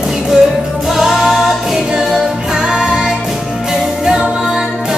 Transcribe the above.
We were walking up high and no one.